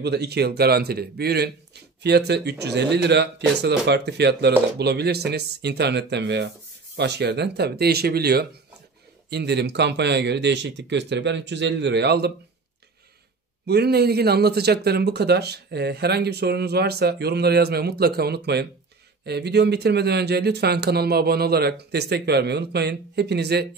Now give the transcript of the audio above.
Bu da 2 yıl garantili bir ürün. Fiyatı 350 lira. Piyasada farklı fiyatlara da bulabilirsiniz. İnternetten veya başka yerden. Tabi değişebiliyor. İndirim kampanyaya göre değişiklik gösterir. Ben 350 liraya aldım. Bu ürünle ilgili anlatacaklarım bu kadar. Herhangi bir sorunuz varsa yorumlara yazmayı mutlaka unutmayın. Videomu bitirmeden önce lütfen kanalıma abone olarak destek vermeyi unutmayın. Hepinize